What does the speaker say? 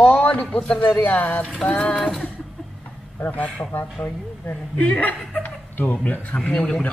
Oh, diputar dari atas. Ada kato-kato juga nih. Iya. Tuh, sampingnya udah.